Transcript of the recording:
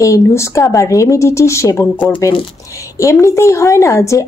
এই নুস্কা বা রেমেডিটি সেবন করবেন। এমনিতেই হয় না যে